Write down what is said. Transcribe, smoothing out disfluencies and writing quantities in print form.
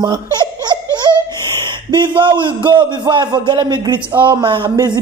Before we go, before I forget, let me greet all my amazing.